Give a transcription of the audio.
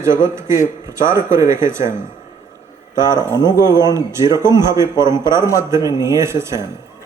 জগৎকে প্রচার করে রেখেছেন, তার অনুগণ যেরকমভাবে পরম্পরার মাধ্যমে নিয়ে এসেছেন।